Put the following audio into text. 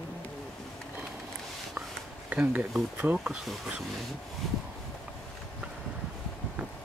Can't get good focus though for some reason.